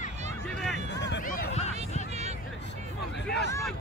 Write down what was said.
Give it!